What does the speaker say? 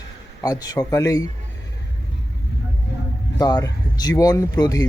আজ সকালেই তার জীবন প্রদীপ।